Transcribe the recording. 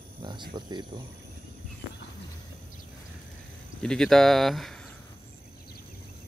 Nah, seperti itu. Jadi kita